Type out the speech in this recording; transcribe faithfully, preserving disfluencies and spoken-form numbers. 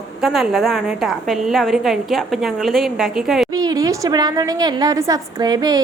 ഒക്കെ നല്ലതാണ് കേട്ടോ. അപ്പോൾ എല്ലാവരും കഴിക്കുക. അപ്പോൾ ഞങ്ങളിത് ഉണ്ടാക്കി കഴി വീഡിയോ ഇഷ്ടപ്പെടാന്നുണ്ടെങ്കിൽ എല്ലാവരും സബ്സ്ക്രൈബ് ചെയ്യുക.